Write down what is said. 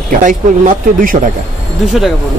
Price পড়বে মাত্র 200 টাকা। 200 টাকা পড়বে।